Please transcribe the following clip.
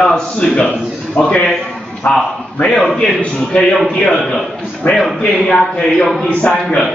到四个，OK，好，没有电阻可以用第二个，没有电压可以用第三个。